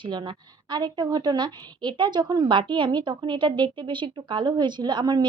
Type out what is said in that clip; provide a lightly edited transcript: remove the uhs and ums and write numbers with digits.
না। আর একটা ঘটনা, এটা যখন বাটি আমি তখন এটা দেখতে বেশ একটু কালো হয়েছিল। আমার মেয়ে।